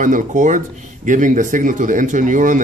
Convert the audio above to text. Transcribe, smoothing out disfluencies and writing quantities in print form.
Spinal cord, giving the signal to the interneuron.